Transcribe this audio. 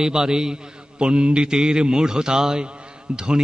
বারে পণ্ডিতের মূঢ়তায়, ধনী।